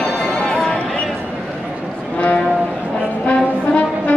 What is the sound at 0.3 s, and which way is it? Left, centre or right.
Music, centre.